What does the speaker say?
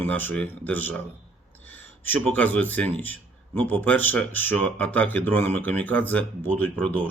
Нашої держави. Що показує ця ніч? Ну, по-перше, що атаки дронами камікадзе будуть продовжуватися.